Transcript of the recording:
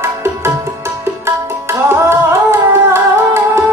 (no speech)